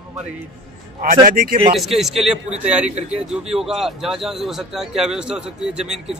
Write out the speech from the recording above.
हमारे आजादी के बाद इसके लिए पूरी तैयारी करके जो भी होगा, जहाँ जहाँ हो सकता है, क्या व्यवस्था हो सकती है, जमीन किस।